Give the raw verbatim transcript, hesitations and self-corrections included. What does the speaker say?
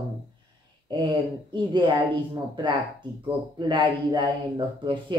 Eh, idealismo práctico, claridad en los proyectos.